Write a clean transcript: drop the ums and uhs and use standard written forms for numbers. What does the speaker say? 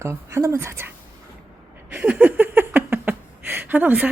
하나만 사자. 하나만 사.